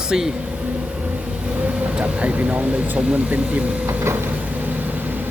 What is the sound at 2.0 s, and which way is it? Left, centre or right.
Speech, centre.